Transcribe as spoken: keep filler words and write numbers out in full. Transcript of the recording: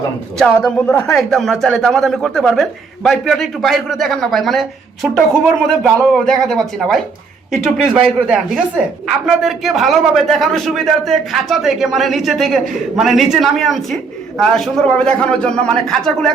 চাওয়া দাম বন্ধুরা, একদম না, চাইলে দামাদামি করতে পারবেন। ভাই, পেয়ারটা একটু বাইর করে দেখান না ভাই, মানে ছোট্ট খুবের মধ্যে ভালোভাবে দেখাতে পারছি না ভাই, একটু প্লিজ বাইর করে দেখান, ঠিক আছে? আপনাদেরকে ভালোভাবে দেখানোর সুবিধার্থে খাঁচা থেকে মানে নিচে থেকে মানে নিচে নামিয়ে আনছি আহ, সুন্দরভাবে দেখানোর জন্য, মানে খাঁচাগুলো।